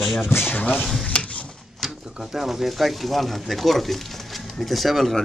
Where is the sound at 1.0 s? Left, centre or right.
Left.